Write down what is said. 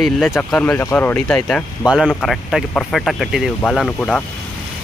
ಇಲ್ಲೇ ಚಕ್ಕರ್ ಮೇಲೆ ಚಕ್ಕರ್ ಹೊಡಿತೈತೆ. ಬಾಲನು ಕರೆಕ್ಟಾಗಿ ಪರ್ಫೆಕ್ಟಾಗಿ ಕಟ್ಟಿದ್ದೀವಿ ಬಾಲನು ಕೂಡ.